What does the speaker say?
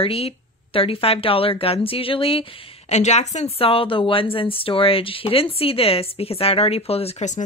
$30, $35 guns usually. And Jackson saw the ones in storage. He didn't see this because I had already pulled his Christmas.